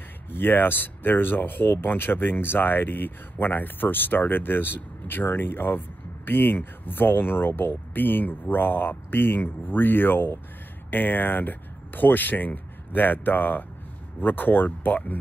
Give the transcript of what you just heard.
Yes, there's a whole bunch of anxiety when I first started this journey of being vulnerable, being raw, being real, and pushing that record button.